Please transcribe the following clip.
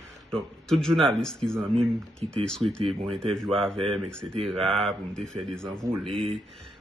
Donk, tout jounalis ki zanmi m ki te swete gon entèvyou avè m, eksetera, pou m te fè dezanvole.